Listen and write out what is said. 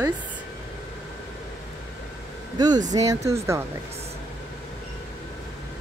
200 dólares.